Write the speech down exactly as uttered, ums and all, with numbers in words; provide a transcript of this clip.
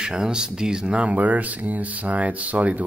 These numbers inside SolidWorks.